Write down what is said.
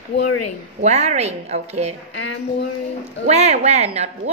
Wearing. Wearing, okay. I'm wearing a Wear, not.